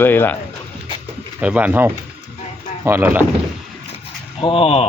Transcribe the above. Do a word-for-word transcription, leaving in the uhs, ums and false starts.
เลยล่ะ ไปบ้านเฮา ฮอดแล้วล่ะ พ่อ